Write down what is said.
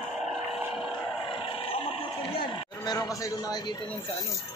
Baka maputol yan. Pero meron kasi kung nakikita niyan sa ano.